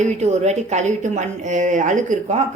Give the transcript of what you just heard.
ஒரு வாட்டி கழுவிட்டு மண் அழுக்கு இருக்கும்.